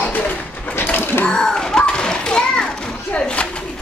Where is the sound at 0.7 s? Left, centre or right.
Left.